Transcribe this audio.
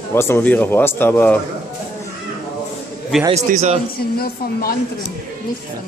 Ich weiß nicht mehr, wie er heißt, aber wie heißt dieser? Die sind nur vom Mann drin, nicht von